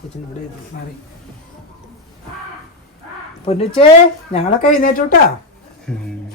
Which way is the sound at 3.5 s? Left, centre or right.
Centre.